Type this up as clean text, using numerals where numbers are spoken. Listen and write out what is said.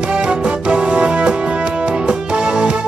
(no speech)